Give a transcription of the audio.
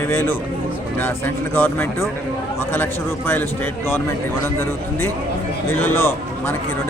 వేలు central government, 1 లక్ష రూపాయలు state government ఇవ్వడం జరుగుతుంది. వీళ్ళలో మనకి 2.